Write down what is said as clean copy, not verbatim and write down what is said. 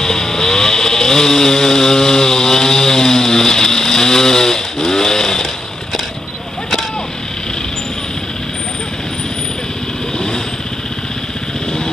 (no speech)